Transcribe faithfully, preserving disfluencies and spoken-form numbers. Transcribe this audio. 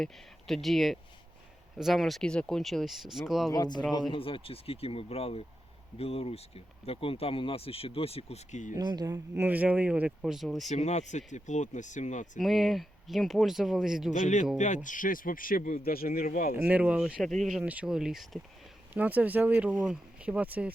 Тоді заморозки закончились, Ну, склали, убрали. двадцять Років назад чи скільки ми брали білоруське. Так он там у нас ще досі куски є. Ну да. Ми взяли його, так пользувалися. сімнадцять, плотность сімнадцять. Ми їм пользувались дуже Да лет довго. п'ять-шість вообще бы даже не рвалося. Не рвалося, тоді вже почало лізти. Ну, а це взяли рулон. Хіба це?